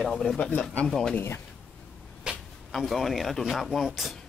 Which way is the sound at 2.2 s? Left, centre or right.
Centre.